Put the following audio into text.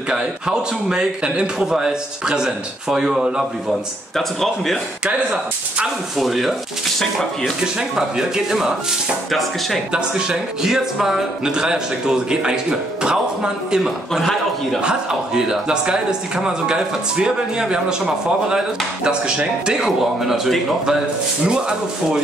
Guide. How to make an improvised present for your lovely ones. Dazu brauchen wir geile Sachen. Alufolie, Geschenkpapier. Geschenkpapier geht immer. Das Geschenk. Das Geschenk. Hier jetzt mal eine Dreiersteckdose, geht eigentlich immer. Braucht man immer. Und hat auch jeder. Hat auch jeder. Das Geile ist, die kann man so geil verzwirbeln hier. Wir haben das schon mal vorbereitet. Das Geschenk. Deko brauchen wir natürlich noch, weil nur Alufolie.